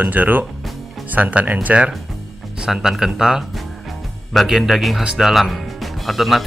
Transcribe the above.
Jeruk, santan encer, santan kental, bagian daging khas dalam. Alternatif.